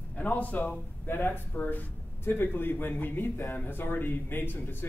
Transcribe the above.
And also, that expert, typically when we meet them, has already made some decisions.